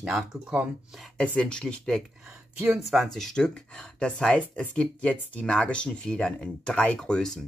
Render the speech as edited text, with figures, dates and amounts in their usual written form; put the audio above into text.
Nachgekommen. Es sind schlichtweg 24 Stück. Das heißt, es gibt jetzt die magischen Federn in drei Größen.